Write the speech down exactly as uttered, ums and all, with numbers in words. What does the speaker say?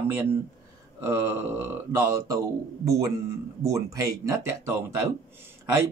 មានអឺដល់ទៅបួន បួន page ណាតាក់ទងទៅហើយ។